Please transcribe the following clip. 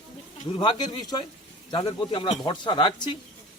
দুর্ভাগ্যের বিষয়, যাদের প্রতি আমরা ভরসা রাখছি।